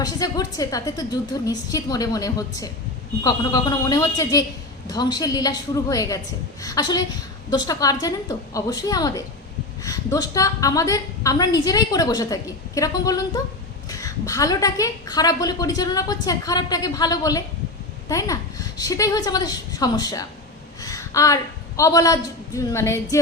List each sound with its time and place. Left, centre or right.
0.0 s a woman's voice: centre